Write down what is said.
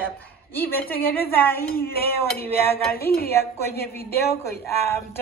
Hii imetengeneza hii leo, nimeangalia kwenye video.